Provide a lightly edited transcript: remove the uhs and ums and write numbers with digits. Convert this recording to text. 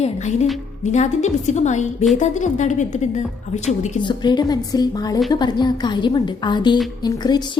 അതിന് നിനാദിന്റെ മിസ്സിങ്ങുമായി വേദാന്തിന് എന്താണ് ബന്ധമെന്ന് അവൾ ചോദിക്കുന്നു. സുപ്രിയയുടെ മനസ്സിൽ മാളവിക പറഞ്ഞ കാര്യമുണ്ട്. ആദ്യയെ എൻകറേജ്.